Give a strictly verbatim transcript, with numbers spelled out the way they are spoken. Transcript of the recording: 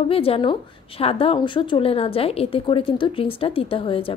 যেন সাদা অংশ চলে না যায়, এতে করে কিন্তু ড্রিঙ্কসটা তিতা হয়ে যাবে।